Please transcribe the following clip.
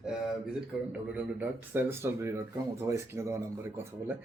Visit করুন www.savestallbd.com অথবা স্ক্রিনে দেওয়া নাম্বারে কথা বলে।